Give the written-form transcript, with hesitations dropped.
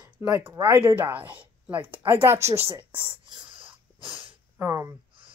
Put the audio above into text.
Like, ride or die. Like, I got your six.